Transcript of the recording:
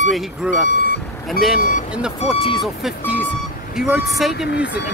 Where he grew up. And then in the 40s or 50s, he wrote Sega music.